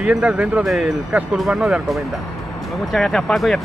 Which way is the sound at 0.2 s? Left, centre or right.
Right.